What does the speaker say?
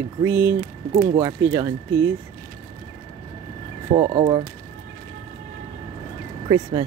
Green gungo or pigeon peas for our Christmas.